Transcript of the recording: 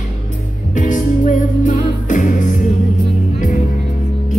Messing with my fantasy.